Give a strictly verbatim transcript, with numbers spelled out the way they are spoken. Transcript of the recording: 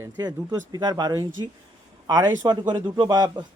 ঠিক আছে? দুটো স্পিকার বারো ইঞ্চি, আড়াইশো ওয়াট করে দুটো বা।